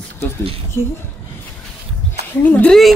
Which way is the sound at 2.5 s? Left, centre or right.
Centre.